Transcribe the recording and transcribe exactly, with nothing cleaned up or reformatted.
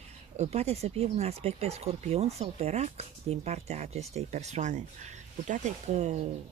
Poate să fie un aspect pe Scorpion sau pe Rac din partea acestei persoane. Cu toate că